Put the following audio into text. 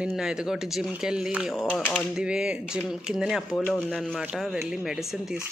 నిన్న ఇదిగోటి జిమ్కి వెళ్ళి on the way gym కిందనే అపోలో ఉందన్నమాట, వెళ్ళి మెడిసిన్.